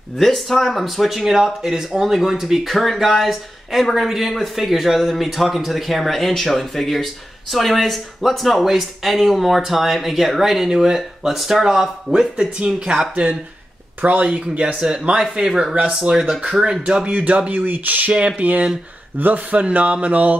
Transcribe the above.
This time I'm switching it up. It is only going to be current guys, and we're going to be doing it with figures rather than me talking to the camera and showing figures. So anyways, let's not waste any more time and get right into it. Let's start off with the team captain. Probably you can guess it, my favorite wrestler, the current WWE champion, the phenomenal